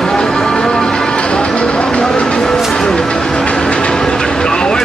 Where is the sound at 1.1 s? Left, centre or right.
Left.